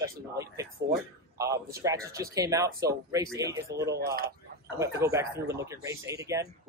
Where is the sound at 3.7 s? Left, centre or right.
Right.